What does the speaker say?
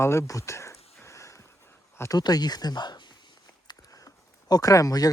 Мали бути. А тут їх нема. Окремо, як